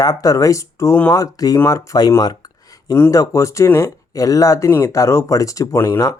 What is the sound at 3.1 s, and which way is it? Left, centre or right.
Speech, left.